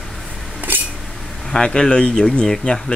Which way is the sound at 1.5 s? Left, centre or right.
Left.